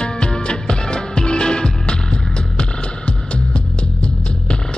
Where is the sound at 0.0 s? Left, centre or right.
Left.